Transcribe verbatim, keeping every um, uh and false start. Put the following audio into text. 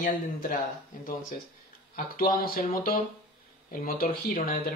De entrada. Entonces, actuamos el motor, el motor gira una determinada